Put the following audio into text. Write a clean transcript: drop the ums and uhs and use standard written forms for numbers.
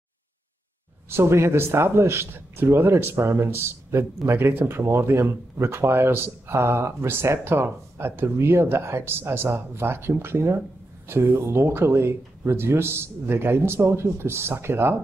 So we had established through other experiments that migrating primordium requires a receptor at the rear that acts as a vacuum cleaner to locally reduce the guidance molecule, to suck it up.